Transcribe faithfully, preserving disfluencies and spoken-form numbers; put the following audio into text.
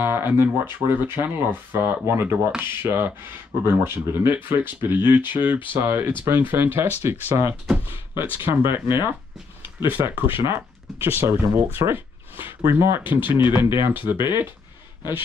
Uh, and then watch whatever channel I've uh, wanted to watch. Uh, we've been watching a bit of Netflix, a bit of YouTube, so it's been fantastic. So let's come back now, lift that cushion up just so we can walk through. We might continue then down to the bed. As